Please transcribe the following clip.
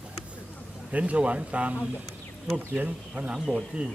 เห็นสวรรค์ตาม รูปเขียนผนังโบสถ์ที่